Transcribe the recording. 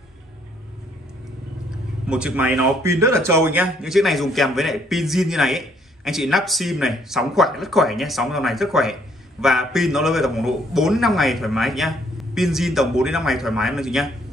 Một chiếc máy nó pin rất là trâu nhá. Những chiếc này dùng kèm với lại pin zin như này ấy. Anh chị nắp sim này, sóng khỏe, rất khỏe nhé, sóng dòng này rất khỏe. Và pin nó lên về tầm khoảng độ 4-5 ngày thoải mái nhá. Pin zin tầm 4 đến 5 ngày thoải mái anh chị nhá.